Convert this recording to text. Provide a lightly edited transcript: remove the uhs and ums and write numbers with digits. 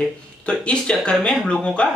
तो इस चक्कर में हम लोगों का।